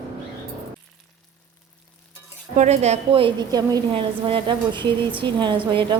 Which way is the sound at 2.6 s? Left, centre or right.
Right.